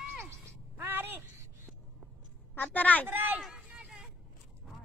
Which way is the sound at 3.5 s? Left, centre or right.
Right.